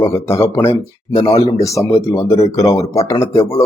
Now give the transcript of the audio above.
தகப்பனே, இந்த நாளில் நம்முடைய சமூகத்தில் வந்திருக்கிறோம். ஒரு பட்டணத்தை எவ்வளவு